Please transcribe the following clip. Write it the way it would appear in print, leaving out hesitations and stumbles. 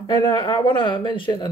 And I want to mention